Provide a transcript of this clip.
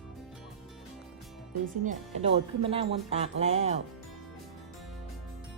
ดูสิเนี่ย กระโดดขึ้นมานั่งบนตักแล้ว